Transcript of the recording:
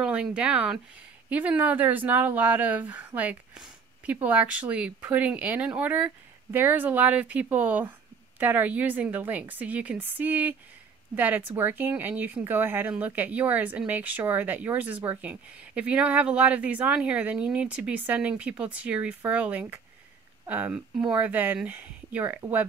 Scrolling down, even though there's not a lot of like people actually putting in an order, there's a lot of people that are using the link. So you can see that it's working, and you can go ahead and look at yours and make sure that yours is working. If you don't have a lot of these on here, then you need to be sending people to your referral link more than your